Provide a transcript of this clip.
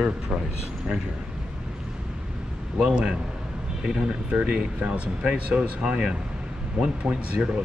Price right here. Low end, 838,000 pesos. High end, 1.0.